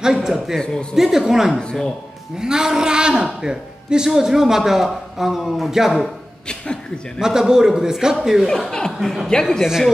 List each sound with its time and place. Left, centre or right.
0.0 s a man's voice: centre
1.5 s speech: centre
2.3 s a man's voice: centre
7.2 s a man's voice: centre
8.5 s speech: centre
9.0 s speech: centre